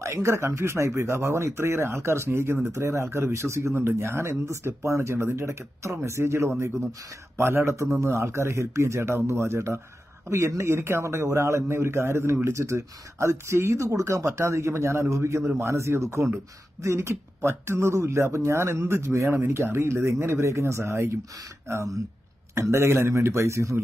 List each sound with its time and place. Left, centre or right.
0.0 s speech: right
22.5 s speech: right